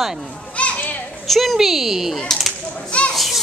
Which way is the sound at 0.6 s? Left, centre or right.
Left.